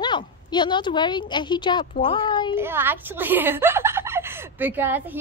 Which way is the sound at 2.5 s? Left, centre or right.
Centre.